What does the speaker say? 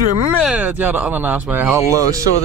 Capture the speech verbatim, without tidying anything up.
Met ja, de Anna naast mij. Hallo, sorry.